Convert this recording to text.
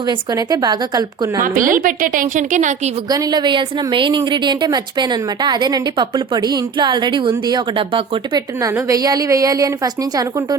వేసుకొని అయితే బాగా కలుపుకున్నాను. మా పిల్లలు పెట్టే టెన్షన్ కి నాకు ఈ ఉగ్గానిలో వేయాల్సిన మెయిన్ ఇంగ్రీడియంటే మర్చిపోయాను అనమాట. అదేనండి పప్పుల పొడి. ఇంట్లో ఆల్రెడీ ఉంది, ఒక డబ్బా కొట్టి పెట్టున్నాను. వెయ్యాలి వెయ్యాలి అని ఫస్ట్ నుంచి అనుకుంటూ.